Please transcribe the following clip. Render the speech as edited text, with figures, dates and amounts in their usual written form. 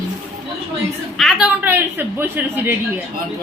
আধা ঘন্টা হয়ে গেছে বসে রয়েছি রেডি হয়ে।